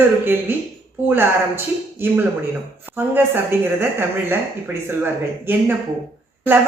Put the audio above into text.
ஒரு கேள்வி பூல ஆரம்பிச்சு இம்முல முடியணும். ஃபங்கஸ் அப்படிங்கிறத தமிழ்ல இப்படி சொல்வார்கள். என்ன பூ?